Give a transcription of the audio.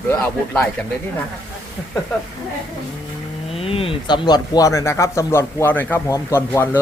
เหลืออาวุธไล่จังเลยนี่นะ สำรวจครัวหน่อยนะครับสำรวจครัวหน่อยครับหอมทวนๆเล